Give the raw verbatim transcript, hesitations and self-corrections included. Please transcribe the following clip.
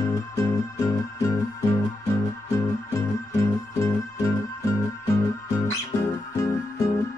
(no speech)